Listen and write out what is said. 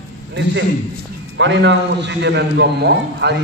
निसिम मानिनां मुस्रि देबेन ब्रह्म हारि।